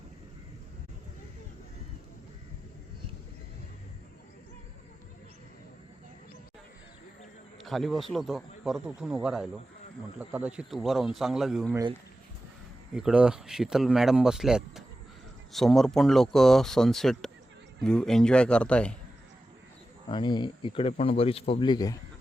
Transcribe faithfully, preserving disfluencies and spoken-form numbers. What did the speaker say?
खाली बसलो होतो, परत उठून उभा राहिलो. म्हटलं कदाचित उभं राहून चांगला व्ह्यू मिळेल. इकडं शीतल मॅडम बसल्या आहेत. समोर पण लोक sunset view enjoy करताय आणि इकडे पण बरीच पब्लिक आहे.